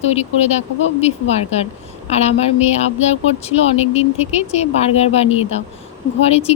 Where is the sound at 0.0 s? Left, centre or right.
Left.